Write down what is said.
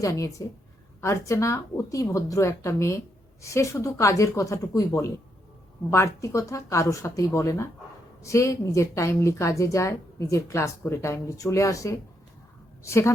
জানিয়েছে, অর্চনা অতি ভদ্র একটা মেয়ে, সে শুধু কাজের কথাটুকুই বলে, বাড়তি কথা কারোর সাথেই বলে না। সে নিজের টাইমলি কাজে যায়, নিজের ক্লাস করে টাইমলি চলে আসে। সেখান।